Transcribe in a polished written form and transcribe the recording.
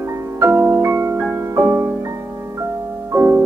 (no speech)